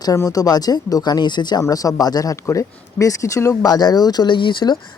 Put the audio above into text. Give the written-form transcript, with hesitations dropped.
মতো বাজে দোকানে এসেছে। আমরা সব বাজার হাট করে, বেশ কিছু লোক বাজারেও চলে গিয়েছিল।